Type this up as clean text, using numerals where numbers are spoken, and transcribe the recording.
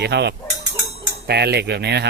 เข้ากับ แปเหล็กแบบนี้นะครับ